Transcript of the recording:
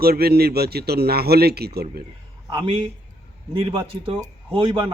করবেন, নির্বাচিত না হলে কি করবেন? আমি নির্বাচিত হই বা না।